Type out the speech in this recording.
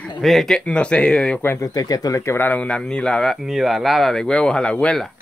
Fíjese que no sé si se dio cuenta usted que esto le quebraron una nidalada de huevos a la abuela.